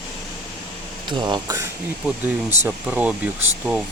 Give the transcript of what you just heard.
Так, і подивимося пробіг.